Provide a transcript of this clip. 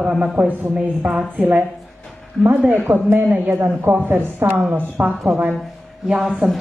Koje su me izbacile. Mada je kod mene jedan kofer stalno spakovan, ja sam